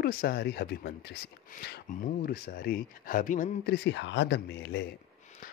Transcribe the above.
ಸಾರಿ ಅಭಿಮಂತ್ರಿಸಿ. 3 ಸಾರಿ ಅಭಿಮಂತ್ರಿಸಿ ಆದ ಮೇಲೆ.